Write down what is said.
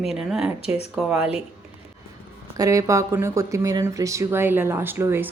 Add చేసుకోవాలి. కరివేపాకును కొత్తిమీరను ఫ్రెష్గా ఇలా లాస్ట్లో.